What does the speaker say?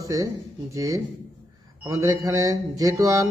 আছে যে আমাদের এখানে Z1।